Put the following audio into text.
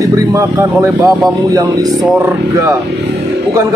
Diberi makan oleh Bapamu yang di sorga. Bukankah